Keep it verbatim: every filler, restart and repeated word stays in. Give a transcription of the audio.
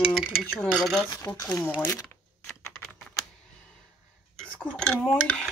Кипяченая вода с куркумой. С куркумой.